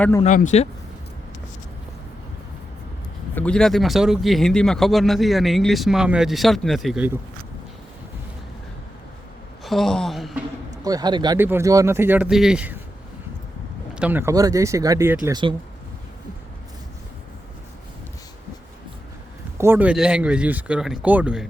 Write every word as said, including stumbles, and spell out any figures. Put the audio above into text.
નું નામ છે. ગુજરાતીમાં શરૂ કે હિન્દીમાં ખબર નથી અને ઇંગ્લિશમાં અમે હજી સર્ચ નથી કર્યું. હા, કોઈ સારી ગાડી પર જોવા નથી જડતી. તમને ખબર જ હશે ગાડી એટલે શું. કોડવેજ લેંગ્વેજ યુઝ કરવાની, કોડવેજ.